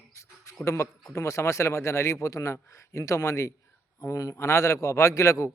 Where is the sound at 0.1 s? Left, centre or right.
Left.